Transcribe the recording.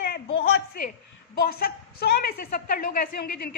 बहुत से, बहुत 100 में से 70 लोग ऐसे होंगे जिनके।